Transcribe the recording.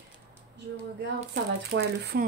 Je regarde, ça va être, ouais, le fond.